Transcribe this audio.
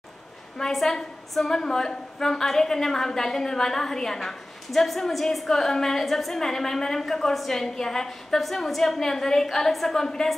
Myself Suman Maur from Arya Kanya Mahavidyalaya Narwana, Haryana. जब से मैंने MMM का कोर्स ज्वाइन किया है, तब से मुझे अपने अंदर एक अलग सा कॉन्फिडेंस।